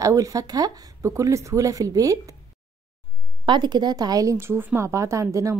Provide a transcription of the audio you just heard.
أو الفاكهة بكل سهولة في البيت. بعد كده تعالي نشوف مع بعض عندنا.